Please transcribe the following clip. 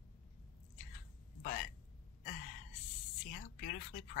But see how beautifully